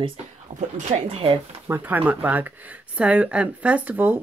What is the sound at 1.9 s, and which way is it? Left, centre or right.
Speech, right.